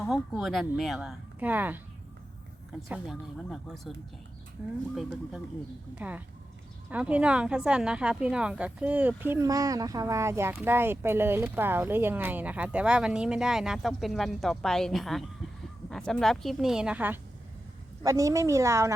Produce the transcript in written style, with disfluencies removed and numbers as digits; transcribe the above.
ของกูนั่นแม่ว่า ค่ะ คันสู้อย่างไรมันน่ะก็สนใจ ไปเบิ่งทางอื่นพุ่น ค่ะ เอาพี่น้องค่ะสั้นนะคะ พี่น้องก็คือพิมพ์มานะคะ ว่าอยากได้ไปเลยหรือเปล่าหรือยังไงนะคะ แต่ว่าวันนี้ไม่ได้นะ ต้องเป็นวันต่อไปนะคะสำหรับคลิปนี้นะคะ วันนี้ไม่มีลาวนะ